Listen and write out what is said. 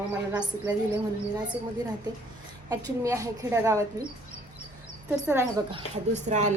मला नाशिकला दिले म्हणून मी नाशिकमध्ये राहते. ॲक्च्युली मी आहे खेड्यागावातली. तर चला, हे बघा, हा दुसरा आला.